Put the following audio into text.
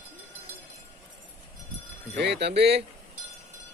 ஏய் தம்பி.